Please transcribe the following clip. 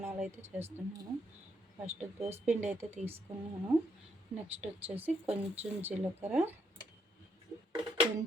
అయితే చేస్తున్నాను. ఫస్ట్ దోసపిండి అయితే తీసుకున్నాను. నెక్స్ట్ వచ్చేసి కొంచెం జీలకర్ర, కొంచెం.